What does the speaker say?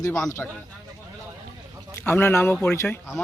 বাঁধটাকে। আপনার নাম ও পরিচয়? আমার।